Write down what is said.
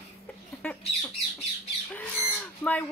My